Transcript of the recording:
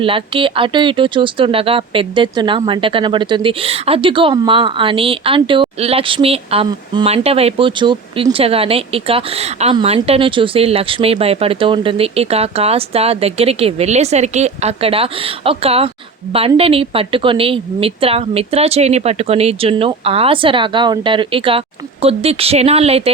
Lucky అటు ఇటు చూస్తుండగా పెద్ద ఎత్తున మంట కనబడుతుంది. అదిగో అమ్మా అని అంటూ లక్ష్మి ఆ మంట వైపు చూపించగానే ఇక ఆ మంటను చూసి లక్ష్మి భయపడుతూ ఉంటుంది. ఇక కాస్త దగ్గరికి వెళ్ళేసరికి అక్కడ ఒక బండని పట్టుకొని మిత్ర చేయిని పట్టుకొని జున్ను ఆసరాగా ఉంటారు. ఇక కొద్ది క్షణాల్లో అయితే.